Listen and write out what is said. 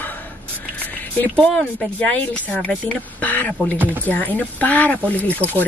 Λοιπόν, παιδιά, η Ελισάβετ είναι πάρα πολύ γλυκιά, είναι πάρα πολύ γλυκό κορίτσι.